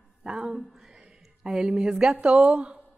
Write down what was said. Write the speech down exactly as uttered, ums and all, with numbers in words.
Tal. Aí ele me resgatou.